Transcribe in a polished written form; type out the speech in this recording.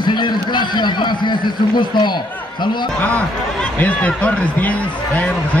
Señores, gracias, gracias, es un gusto. Saludos. Ah, es de Torres 10. Bueno, pues.